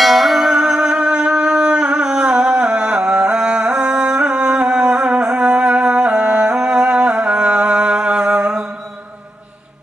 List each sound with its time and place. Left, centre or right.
0.0 s music: centre; by 8.6 s right